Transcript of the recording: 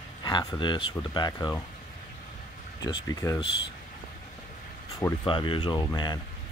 Half of this with the backhoe, just because 45 years old, man.